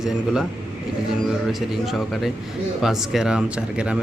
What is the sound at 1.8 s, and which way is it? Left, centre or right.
A man's voice, centre.